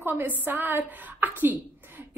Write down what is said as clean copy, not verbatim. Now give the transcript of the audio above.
Começar aqui.